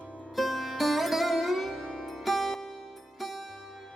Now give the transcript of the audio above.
(no speech)